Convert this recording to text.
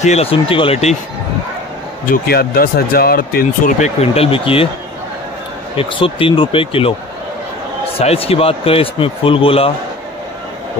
ये लहसुन की क्वालिटी जो कि आज 10,300 रुपये क्विंटल बिकी है, 103 रुपये किलो। साइज की बात करें इसमें फुल गोला।